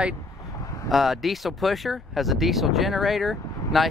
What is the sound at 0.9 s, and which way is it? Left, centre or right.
Speech, centre.